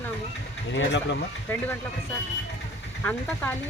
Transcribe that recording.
ఎన్ని గంటలప్పుడమ్మా? 2 గంటలప్పుడు సార్. అంతా ఖాళీ.